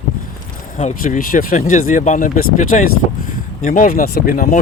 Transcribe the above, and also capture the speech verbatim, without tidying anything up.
Oczywiście wszędzie zjebane bezpieczeństwo. Nie można sobie na moście.